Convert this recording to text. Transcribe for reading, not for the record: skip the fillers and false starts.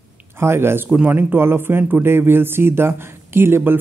Hi guys, good morning to all of you, and today we'll see the key label